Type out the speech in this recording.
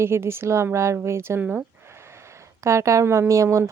রেখে দিছিল আমরা আসবো এই জন্য। কার কার মামি এমন।